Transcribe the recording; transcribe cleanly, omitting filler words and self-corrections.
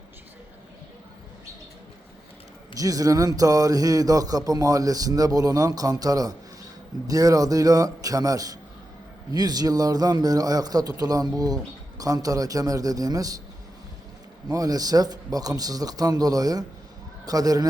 Cizre'nin tarihi Dağkapı mahallesinde bulunan Kantara, diğer adıyla Kemer. Yüzyıllardan beri ayakta tutulan bu Kantara kemer dediğimiz maalesef bakımsızlıktan dolayı kaderine.